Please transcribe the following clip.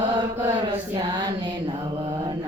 કરસ્યાને નવ.